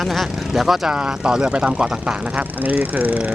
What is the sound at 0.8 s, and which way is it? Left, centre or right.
Speech, right.